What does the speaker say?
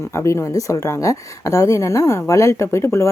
அப்படின்னு வந்து சொல்கிறாங்க. அதாவது என்னென்னா, வள்ளல்கிட்ட போயிட்டு புலவர்.